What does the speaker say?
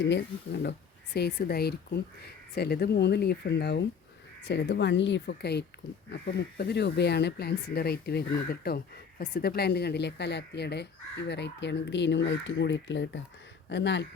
പിന്നെ കണ്ടോ, സൈസ് ഇതായിരിക്കും. ചിലത് 3 ലീഫ് ഉണ്ടാവും, ചിലത് 1 ലീഫൊക്കെ ആയിരിക്കും. അപ്പോൾ 30 രൂപയാണ് പ്ലാന്റ്സിന്റെ റേറ്റ് വരുന്നത് കേട്ടോ. ഫസ്റ്റത്തെ പ്ലാന്റ് കണ്ടില്ലേ, കലാത്തിയുടെ ഈ വെറൈറ്റിയാണ്, ഗ്രീനും വൈറ്റും കൂടിയിട്ടുള്ളത് കേട്ടോ. അത് 40.